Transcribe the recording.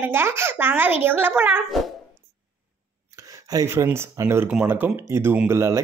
வாங்க வீடியோக்குள்ளே போகலாம். ஹாய் ஃப்ரெண்ட்ஸ், அனைவருக்கும் வணக்கம். இது உங்கள் அலை.